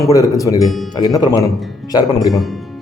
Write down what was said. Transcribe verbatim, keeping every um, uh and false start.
கூட இருக்குன்னு சொன்னீரே, அது என்ன பிரமாணம்? ஷேர் பண்ண முடியுமா?